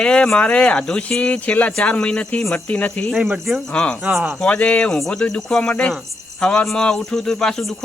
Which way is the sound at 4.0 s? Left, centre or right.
Centre.